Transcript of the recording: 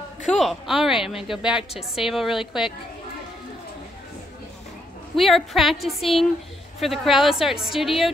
Cool. All right, I'm going to go back to Sable really quick. We are practicing for the Corrales Art Studio